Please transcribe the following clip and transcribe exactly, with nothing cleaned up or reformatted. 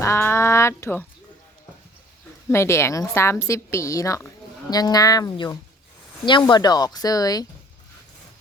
ปาดโถ ไม้แดงสามสิบปีเนาะยังงามอยู่ ยังบ่ดอกเซย